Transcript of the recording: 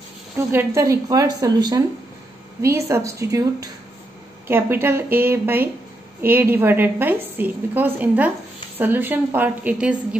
To get the required solution, we substitute capital A by A divided by C, because in the solution part it is given.